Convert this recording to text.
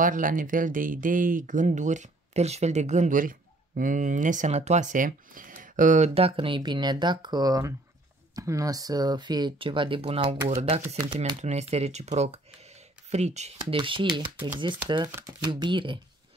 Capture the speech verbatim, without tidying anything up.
La nivel de idei, gânduri, fel și fel de gânduri nesănătoase, dacă nu e bine, dacă nu o să fie ceva de bun augur, dacă sentimentul nu este reciproc, frici, deși există iubire.